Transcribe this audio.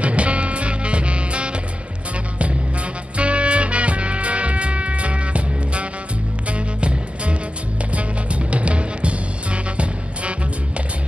(no speech)